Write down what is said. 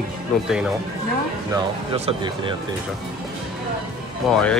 Não tem, não. Não? Não, já sabia que não ia ter já. Bom, é.